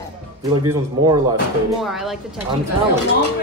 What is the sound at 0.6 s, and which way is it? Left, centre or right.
Speech, centre.